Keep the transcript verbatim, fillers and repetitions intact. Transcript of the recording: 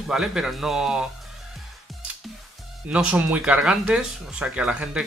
¿Vale? Pero no, no son muy cargantes, o sea que a la gente